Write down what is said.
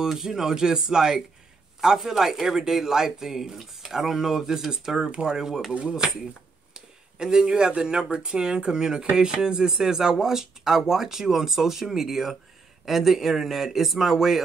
You know, just like, I feel like everyday life things. I don't know if this is third party or what, but we'll see. And then you have the number 10, communications. It says, I watch you on social media and the internet. It's my way